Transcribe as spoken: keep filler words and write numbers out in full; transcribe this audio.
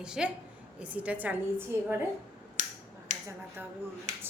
এসে এসিটা চালিয়েছি এ ঘরে, পাখা চালাতে হবে মনে হচ্ছে।